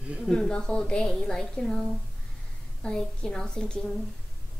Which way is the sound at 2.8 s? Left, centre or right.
Centre.